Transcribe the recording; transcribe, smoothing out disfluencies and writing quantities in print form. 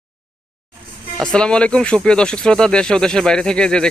আসসালামু আলাইকুম সুপ্রিয় দর্শক শ্রোতা, দেশে ও দেশের বাইরে থেকে যে।